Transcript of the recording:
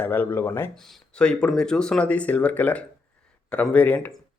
అవైలబుల్గా ఉన్నాయి. సో ఇప్పుడు మీరు చూస్తున్నది silver colour drum variant.